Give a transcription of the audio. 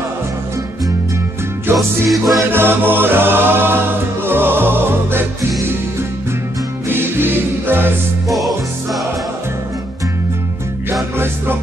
Yo sigo enamorado de ti, mi linda esposa. Ya nuestro